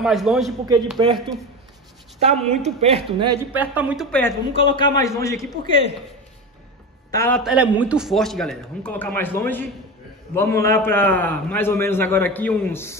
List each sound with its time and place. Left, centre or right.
0.0 s a man's voice: centre
2.1 s a woman's voice: centre
4.6 s a man's voice: centre
7.1 s a man's voice: centre